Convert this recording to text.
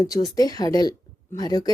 చూస్తే హడల్. మరొక.